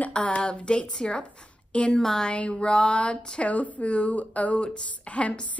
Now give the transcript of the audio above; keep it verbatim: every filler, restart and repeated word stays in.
Of date syrup in my raw tofu, oats, hemp